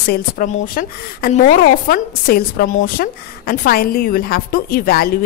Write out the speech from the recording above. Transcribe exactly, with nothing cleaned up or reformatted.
Sales promotion, and more often sales promotion, and finally you will have to evaluate.